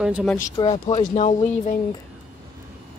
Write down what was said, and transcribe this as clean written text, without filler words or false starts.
Going to Manchester Airport is now leaving.